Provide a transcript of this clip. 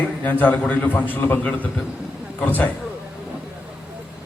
ഞാൻ ചാലക്കുടിയിൽ ഫംഗ്ഷനിൽ പങ്കെടുത്തിട്ട് കുറച്ചായി.